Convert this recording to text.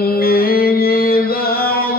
إذا.